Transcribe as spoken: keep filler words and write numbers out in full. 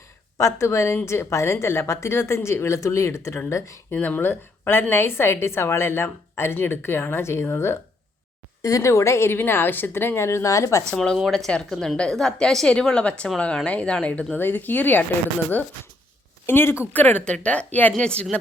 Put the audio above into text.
പത്ത് പതിനഞ്ച്, പതിനഞ്ചല്ല, പത്തിരുപത്തഞ്ച് വെളുത്തുള്ളി എടുത്തിട്ടുണ്ട്. ഇനി നമ്മൾ വളരെ നൈസായിട്ട് ഈ സവാളയെല്ലാം അരിഞ്ഞെടുക്കുകയാണ് ചെയ്യുന്നത്. ഇതിന്റെ കൂടെ എരിവിന് ആവശ്യത്തിന് ഞാനൊരു നാല് പച്ചമുളകും കൂടെ ചേർക്കുന്നുണ്ട്. ഇത് അത്യാവശ്യം എരിവുള്ള പച്ചമുളകാണ്, ഇതാണ് ഇടുന്നത്. ഇത് കീറിയാട്ടോ ഇടുന്നത്. ഇനി ഒരു കുക്കർ എടുത്തിട്ട് ഈ അരിഞ്ഞു വെച്ചിരിക്കുന്ന